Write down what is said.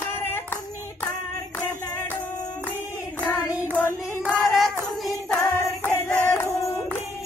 मारे चुन्नी तार के लड़ूंगी, जानी बोली मारे चुन्नी तार के लड़ूंगी।